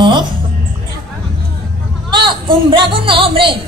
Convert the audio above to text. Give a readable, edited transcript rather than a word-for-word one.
Ah, un bravo no, hombre.